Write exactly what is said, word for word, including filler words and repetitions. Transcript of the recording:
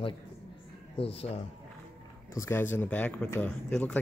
Like those, uh, those guys in the back with the, they look like.